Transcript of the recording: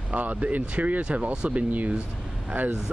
The interiors have also been used as